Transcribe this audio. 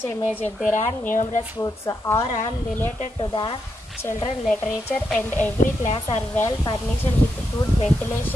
Image. There are numerous books all are related to the children literature and every class are well furnished with good ventilation.